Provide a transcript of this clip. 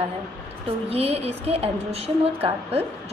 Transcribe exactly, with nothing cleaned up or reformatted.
है। तो ये इसके एंड्रोशियम और कार्पल।